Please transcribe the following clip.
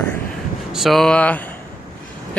So,